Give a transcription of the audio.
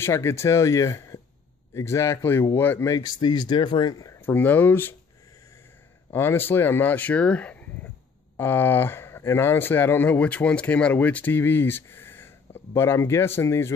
I could tell you exactly what makes these different from those. Honestly, I'm not sure. And honestly, I don't know which ones came out of which TVs, but I'm guessing these were